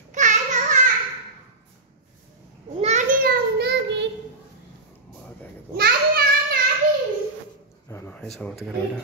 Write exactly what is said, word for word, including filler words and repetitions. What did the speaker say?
ना ना, ऐसा मत करो बेटा।